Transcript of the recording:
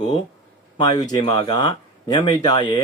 ကိုမှာယူခြင်းမှာကမြတ်မိတ်တာရဲ့။